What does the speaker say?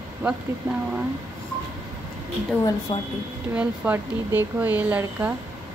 वक्त कितना हुआ? 12:40। 12:40। देखो ये लड़का।